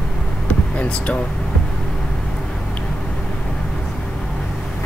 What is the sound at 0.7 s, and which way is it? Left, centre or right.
Speech, left.